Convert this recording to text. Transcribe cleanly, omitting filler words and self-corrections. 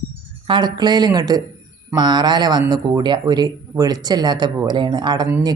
അടുക്കളയിൽ ഇങ്ങോട്ട് മാറാല വന്ന് കൂടിയ ഒരു വെളിച്ചമില്ലാത്ത പോലെയാണ് അടഞ്ഞ്.